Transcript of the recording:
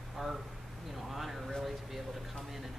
Our honor really to be able to come in and